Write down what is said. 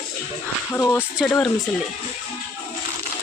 Roasted vermicelli.